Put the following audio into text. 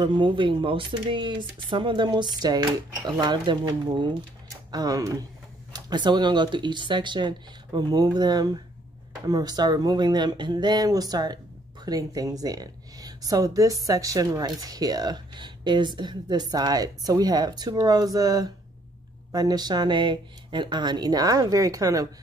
Removing most of these. Some of them will stay. A lot of them will move. And so we're gonna go through each section, remove them. I'm gonna start removing them, and then we'll start putting things in. So this section right here is this side. So we have Tuberoza by Nishane and Ani. Now I'm very kind of